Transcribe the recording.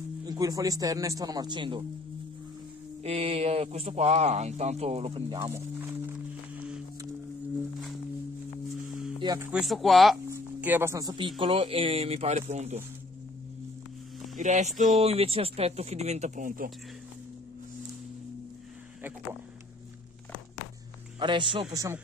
in cui le foglie esterne stanno marcendo. E questo qua intanto lo prendiamo. E anche questo qua, che è abbastanza piccolo e mi pare pronto. Il resto invece aspetto che diventa pronto. Ecco qua. Adesso possiamo